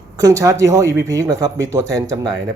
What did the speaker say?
เครื่องชาร์จยี่ห้อ EVP นะครับมีตัวแทนจำหน่ายใน